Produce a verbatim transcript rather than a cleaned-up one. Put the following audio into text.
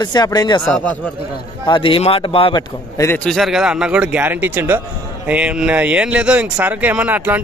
వస్తే అప్పుడు ఏం చేస్తావు? అది ఈ మాట బాగా పెట్టుకో. ఇది చూశారు కదా, అన్న కూడా గ్యారంటీ ఇచ్చిండు. ఏం ఏం లేదు, ఇంక సరుకు ఏమన్నా అట్లా.